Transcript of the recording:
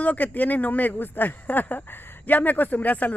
Que tienes no me gusta. Ya me acostumbré a saludar.